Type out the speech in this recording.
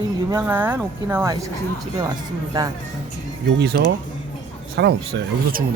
유명한 오키나와 아이스크림 집에 왔습니다. 여기서 사람 없어요. 여기서 주문.